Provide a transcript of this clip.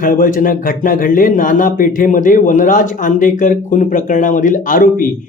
खळबळजनक घटना घडली. नाना पेठेमध्ये वनराज आंदेकर खून प्रकरणामधील आरोपी.